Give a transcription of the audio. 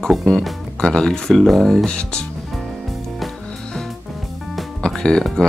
Gucken, Galerie vielleicht. Okay,